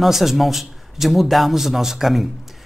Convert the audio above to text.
Nossas mãos de mudarmos o nosso caminho.